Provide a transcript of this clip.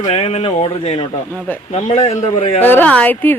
വേഗം തന്നെ ഓർഡർ ചെയ്യണം കേട്ടോ. നമ്മള് എന്താ പറയാ, വെറും ആയിരത്തി